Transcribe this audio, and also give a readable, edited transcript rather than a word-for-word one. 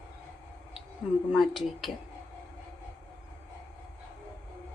നമുക്ക് മാറ്റി വയ്ക്കാം.